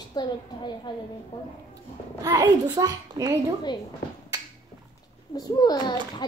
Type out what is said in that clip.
طيب التحدي حقنا يكون؟ هعيده صح؟ نعيده؟ إيه. بس مو تحدي.